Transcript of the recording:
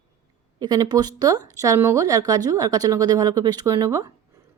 এখানে পোস্ত, চারমগজ আর কাজু আর কাঁচা লঙ্কা দিয়ে ভালো করে পেস্ট করে নেব।